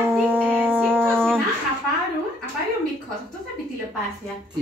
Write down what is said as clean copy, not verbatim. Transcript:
Σύμπτωση να πάρει ο Μίκος, αυτό θα πει τηλεπάθεια.